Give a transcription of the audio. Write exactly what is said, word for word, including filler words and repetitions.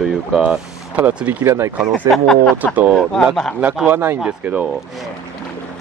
というか、ただ釣り切らない可能性もちょっとな、なくはないんですけど。ええ。